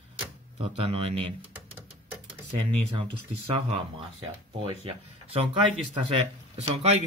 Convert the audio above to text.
Sen niin sanotusti sahaamaan sieltä pois. Ja se on kaikista.